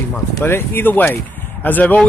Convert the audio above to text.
months. But either way, as I've always